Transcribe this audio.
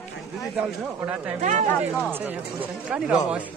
वडा टाइपले दिदी हुनुहुन्छ यहाँ, फुल चाहिँ कहाँनिर अब?